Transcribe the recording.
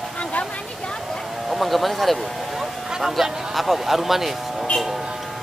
Mangga manis ya ada. Oh, mangga manis ada, Bu? Mangga apa, Bu? Arum manis. Oh.